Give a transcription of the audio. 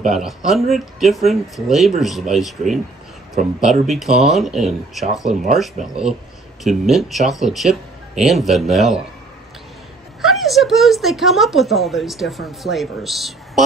About 100 different flavors of ice cream, from butter pecan and chocolate marshmallow to mint chocolate chip and vanilla. How do you suppose they come up with all those different flavors?